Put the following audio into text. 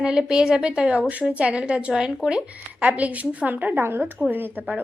চ্যানেলে পেয়ে যাবে, তাই অবশ্যই চ্যানেলটা জয়েন করে অ্যাপ্লিকেশন ফর্মটা ডাউনলোড করে নিতে পারো।